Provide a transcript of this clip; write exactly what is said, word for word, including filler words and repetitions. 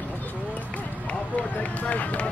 All four, take your base.